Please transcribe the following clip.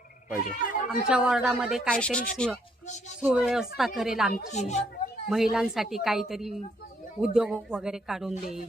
पाहिजे. आमच्या वॉर्डामध्ये काहीतरी सुव्यवस्था करेल, आमची महिलांसाठी काहीतरी उद्योग वगैरे काढून देईल.